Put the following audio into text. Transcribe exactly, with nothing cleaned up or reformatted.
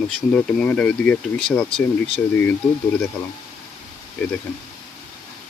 অনেক সুন্দর একটা মোমেন্ট। ওইদিকে একটা রিক্সা যাচ্ছে, আমি রিক্সার দিকে কিন্তু ধরে দেখালাম। এই দেখেন।